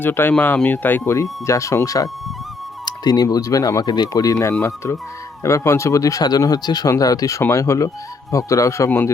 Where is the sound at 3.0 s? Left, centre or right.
Left.